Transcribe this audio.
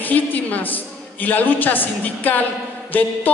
Legítimas y la lucha sindical de